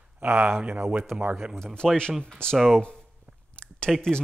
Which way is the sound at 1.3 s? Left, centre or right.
Centre.